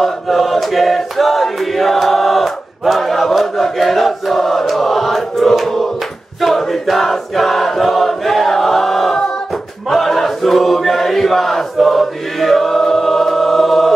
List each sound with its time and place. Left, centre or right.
0.0 s choir: centre
9.8 s chant: centre